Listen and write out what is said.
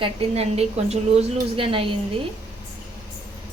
కట్టిందండి, కొంచెం లూజ్ లూజ్గానే అయ్యింది.